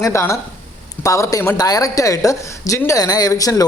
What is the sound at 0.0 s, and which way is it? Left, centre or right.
A man's voice, left.